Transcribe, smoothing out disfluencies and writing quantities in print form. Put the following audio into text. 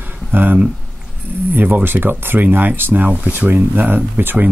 You've obviously got 3 nights now between.